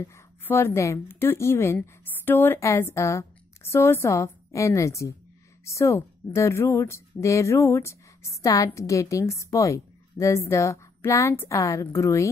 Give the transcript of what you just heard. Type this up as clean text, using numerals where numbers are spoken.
for them to even store as a source of energy. So their roots start getting spoiled. Thus the plants are growing.